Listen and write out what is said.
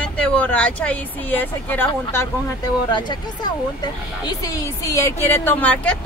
Gente borracha, y si él se quiere juntar con gente borracha, que se junte. Y si él quiere tomar, que